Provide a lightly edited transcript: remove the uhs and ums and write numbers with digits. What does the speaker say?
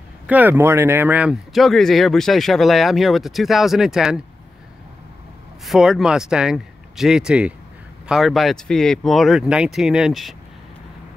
Good morning, Amram. Joe Greasy here, Boucher Chevrolet. I'm here with the 2010 Ford Mustang GT, powered by its V8 motor, 19-inch